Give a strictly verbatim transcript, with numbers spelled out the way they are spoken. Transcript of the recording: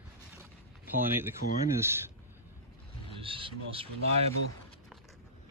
Pollinate the corn is, is the most reliable.